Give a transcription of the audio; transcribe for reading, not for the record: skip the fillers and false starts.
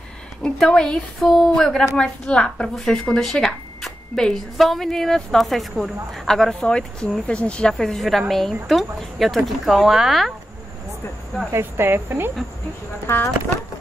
Então é isso, eu gravo mais lá pra vocês quando eu chegar. Beijos. Bom, meninas, nossa, é escuro. Agora são 8h15, a gente já fez o juramento. E eu tô aqui com a Stephanie, Rafa.